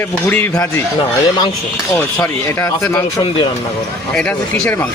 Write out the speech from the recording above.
ভুড়ি ভাজি? না, এটা মাংস। ও সরি, এটা হচ্ছে মাংস। রসুন দিয়ে রান্না করা। এটা হচ্ছে কিসের মাংস?